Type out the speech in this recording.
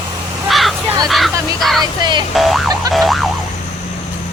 वजन कमी करायचंय.